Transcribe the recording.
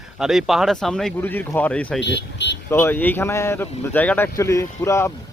আর এই পাহাড়ের সামনেই গুরুজির ঘর এই সাইডে। তো এইখানের জায়গাটা অ্যাকচুয়ালি পুরা।